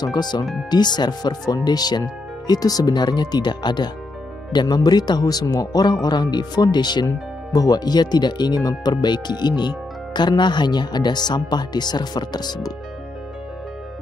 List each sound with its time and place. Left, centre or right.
0.0 s speech: left
7.1 s speech: left